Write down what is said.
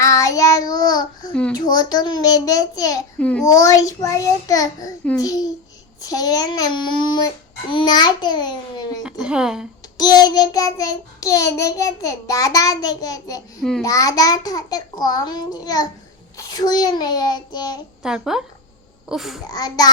আয়ারও ছোটন বেঁধেছে। ওই পারে তো ছেলে না নাইতে নেমেছে। কে দেখেছে? কে দেখেছে? দাদা দেখেছে। দাদা হাতে কম ছিল, ছুঁয়ে মেরেছে। তারপর? উফ।